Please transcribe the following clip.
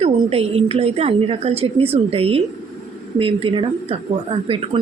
ఉంటాయి ఇంట్లో అయితే అన్ని రకాల చట్నీస్ ఉంటాయి. మేము తినడం తక్కువ, పెట్టుకునే.